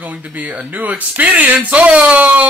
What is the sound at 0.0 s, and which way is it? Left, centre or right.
Speech, right.